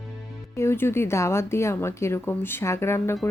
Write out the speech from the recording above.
কেউ যদি দাওয়াত দিয়ে আমাকে এরকম শাক রান্না করে।